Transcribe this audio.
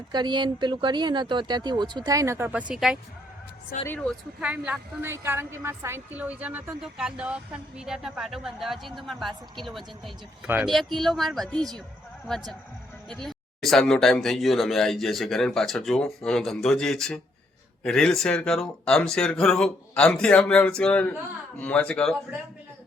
કરીએ ને પેલું કરીએ ને તો અત્યારથી ઓછું થાય, નકર પછી કાંઈ શરીર ઓછું થાય એમ લાગતું નહીં. કારણ કે મારે 60 કિલો વજન હતો ને, તો કાલ દવાખાને વિરાટના પાટો બંધાવા જઈને તો મારે 62 કિલો વજન થઈ ગયું. 2 કિલો મારે વધી ગયું વજન એટલે. સાંજનો ટાઈમ થઈ ગયો ને અમે આવી ગયા છે ઘરે ને પાછળ જો એનો ધંધો જે છે, રીલ શેર કરો, આમ શેર કરો, આમથી આમ આમ કરો, મોજ કરો.